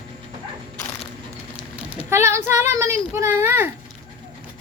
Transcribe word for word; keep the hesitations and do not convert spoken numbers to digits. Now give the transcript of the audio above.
Hala, unsa man ko na ha?